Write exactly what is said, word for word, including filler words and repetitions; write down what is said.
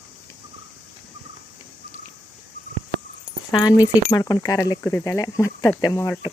Saanvi seat ಮಾಡ್ಕೊಂಡು ಕಾರಲ್ಲೇ ಕೂತಿದ್ದಾಳೆ. ಮತ್ತೆ ಅತ್ತೆಮ್ಮ ಹೊರಟು.